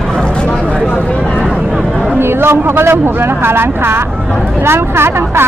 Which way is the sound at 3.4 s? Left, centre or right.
Right.